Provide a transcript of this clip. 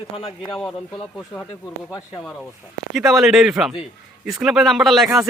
থানা, গ্রাম অরণখোলা, পশুহাটের পূর্ব পাশে আমার অবস্থান। কিতাব আলী dairy farm. জি। স্ক্রিনে পরে নাম্বারটা লেখা আছে।